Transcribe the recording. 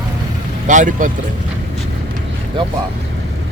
Tadipatri. ఏప్పా.